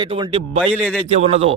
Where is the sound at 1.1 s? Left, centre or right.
Right.